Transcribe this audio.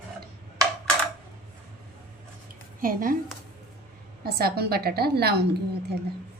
हे ना असं आपण बटाटा लावून घेऊ त्याला.